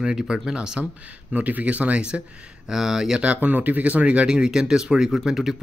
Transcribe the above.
Department, Assam notification আহিছে। ইয়াতে আকৌ notification regarding written test for recruitment to the.